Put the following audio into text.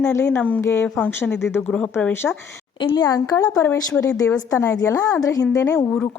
ನಮಗೆ ಫಂಕ್ಷನ್ ಇದ್ದಿದ್ದು ಗೃಹ ಪ್ರವೇಶ. ಇಲ್ಲಿ ಅಂಕಾಳ ಪರಮೇಶ್ವರಿ ದೇವಸ್ಥಾನ ಇದೆಯಲ್ಲ, ಅದರ ಹಿಂದೆನೇ ಊರು.